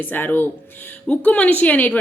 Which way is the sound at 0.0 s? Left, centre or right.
Left.